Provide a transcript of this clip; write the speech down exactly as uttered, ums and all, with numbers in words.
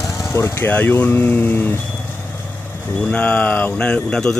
Porque hay un, una, una, una dos.